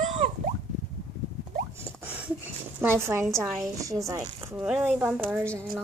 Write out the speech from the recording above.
My friend, sorry, she's like really bumpers and